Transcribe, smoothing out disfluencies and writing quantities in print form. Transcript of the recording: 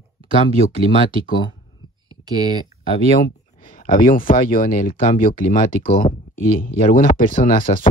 Cambio climático, que había un fallo en el cambio climático y algunas personas.